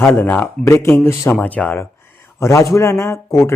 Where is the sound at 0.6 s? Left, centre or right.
Left.